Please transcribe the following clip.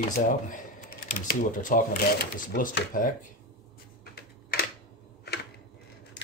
These out and see what they're talking about with this blister pack.